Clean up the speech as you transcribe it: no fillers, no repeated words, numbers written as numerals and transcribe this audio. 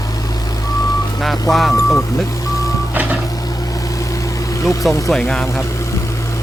หน้ากว้างตูดลึก รูปทรงสวยงามครับ